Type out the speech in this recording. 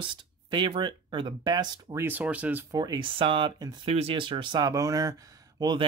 Favorite or the best resources for a Saab enthusiast or a Saab owner. Well, then.